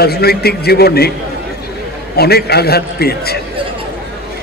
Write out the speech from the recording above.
রাজনৈতিক জীবনে অনেক আঘাত পেয়েছেন।